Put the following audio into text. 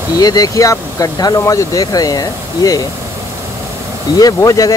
ये देखिए आप गड्ढा नुमा जो देख रहे हैं, ये वो जगह।